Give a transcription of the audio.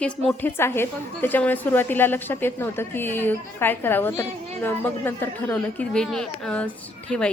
केस मोठेच आहेत, त्याच्यामुळे सुरुवातीला लक्षात येत नव्हतं की काय करावं. तर मग नंतर ठरवलं की वेणी ठेवायची.